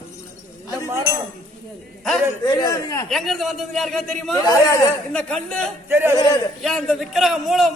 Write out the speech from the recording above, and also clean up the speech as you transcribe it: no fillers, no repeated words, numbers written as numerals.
இந்த மரம் எங்க இருந்து வந்தது யாருக்கா தெரியுமா? இந்த கல்லு தெரியாது. ஏன் இந்த விக்கிரகம் மூல.